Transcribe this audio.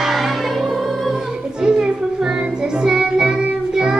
It's easier for fun to say let him go.